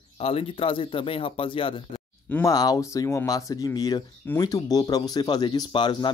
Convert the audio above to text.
Além de trazer também, rapaziada, uma alça e uma massa de mira muito boa para você fazer disparos na